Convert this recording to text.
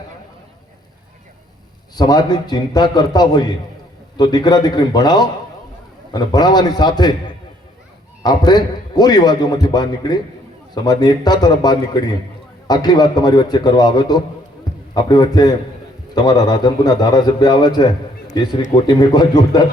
સમાજની ચિંતા કરતા હોઈએ તો દીકરા દીકરીને ભણાવો અને ભણાવવાની સાથે આપણે કુરિવાજોમાંથી બહાર નીકળી સમાજની એકતા તરફ બહાર નીકળીએ. આટલી વાત તમારી વચ્ચે કરવા આવ્યો તો આપણી વચ્ચે તમારા રાધનપુરના ધારાસભ્ય આવે છે, કેસરી કોટી મેકવા જોરદાર.